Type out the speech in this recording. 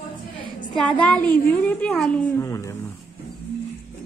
Strada Liviu Rebreanu. Unde, mă?